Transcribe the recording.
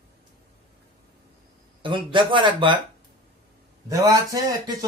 এখন দেখো আর একবার, দেওয়া আছে একটি।